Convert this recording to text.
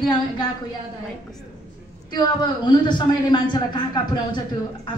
गाएको याद आयो। त्यो अब हुनु त समयले मान्छेलाई कहाँ कहाँ पुर्याउँछ त्यो।